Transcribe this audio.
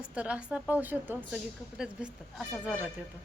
तर असा पाऊस येतो, सगळे कपडेच भिजतात, असा जोरात येतो.